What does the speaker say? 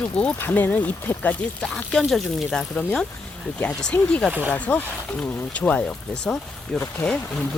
주고 밤에는 잎에까지 싹 견져줍니다. 그러면 이렇게 아주 생기가 돌아서 좋아요. 그래서 이렇게.